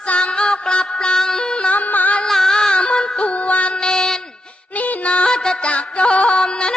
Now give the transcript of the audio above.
สั่งเอากลับหลังน้ำมาลามันตัวเน้นนี่น่าจะจากโยมนะ